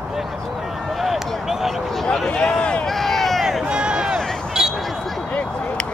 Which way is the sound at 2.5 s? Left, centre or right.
Left.